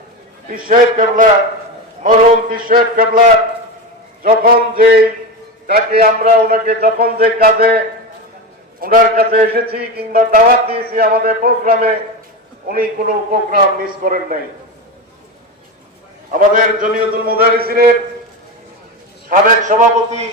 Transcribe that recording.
পীর সাহেব কেবলা, মরহুম পীর সাহেব কেবলা যখন যে ডাকে আমরা ওনাকে যখন যে কাজে ওনার কাছে এসেছি কিংবা দাওয়াত দিয়েছি আমাদের প্রোগ্রামে, উনি কোনো প্রোগ্রাম মিস করেন নাই। আমাদের জমিয়তুল মুদারিসিনের সাবেক সভাপতি।